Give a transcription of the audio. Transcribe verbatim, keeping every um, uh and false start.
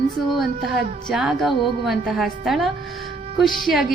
ಅನಿಸುವಂತಹ ಜಾಗ, ಹೋಗುವಂತಹ ಸ್ಥಳ. ಖುಷಿಯಾಗಿ.